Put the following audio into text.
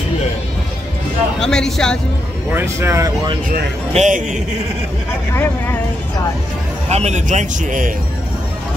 How many shots? One shot, one drink. Maggie. I haven't had any shots. How many drinks you had?